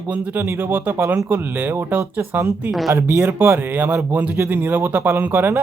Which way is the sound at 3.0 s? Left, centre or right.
Right.